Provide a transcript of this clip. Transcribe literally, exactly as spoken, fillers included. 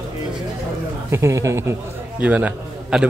Gimana? Ada